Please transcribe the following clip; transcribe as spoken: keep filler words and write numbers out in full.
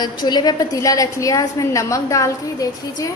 चूल्हे पे पतीला रख लिया है, उसमें नमक डाल के देख लीजिए।